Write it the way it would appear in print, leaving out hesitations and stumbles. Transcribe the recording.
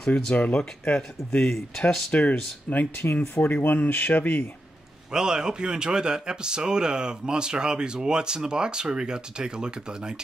Concludes our look at the Testors 1941 Chevy. Well, I hope you enjoyed that episode of Monster Hobbies What's in the Box, where we got to take a look at the